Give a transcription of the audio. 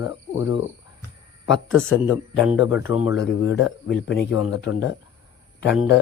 ഒരു 10 സെൻറ്റും 2 ബെഡ്റൂമുള്ളൊരു വീട് വിൽപ്പനയ്ക്ക് വന്നിട്ടുണ്ട്. 2.